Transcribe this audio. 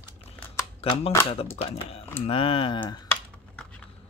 Gampang ternyata bukanya. Nah.